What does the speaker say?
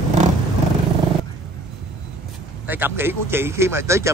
Đây, cảm nghĩ của chị khi mà tới chợ.